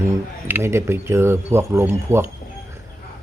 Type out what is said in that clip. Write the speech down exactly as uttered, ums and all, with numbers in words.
ไม่ได้ไปเจอพวกลมพวก